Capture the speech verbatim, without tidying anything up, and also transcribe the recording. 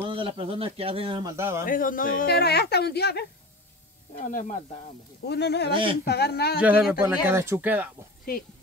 De las personas que hacen esa maldad, ¿va? Eso no. Sí. Pero hasta un día, ¿ves? No, no es maldad, hombre. Uno no se va sin pagar nada. Yo se me pone que deschuqueda. Sí.